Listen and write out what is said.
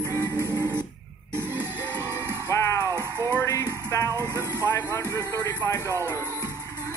Wow, $40,535.